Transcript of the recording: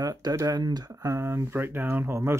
Dead End and Breakdown, or most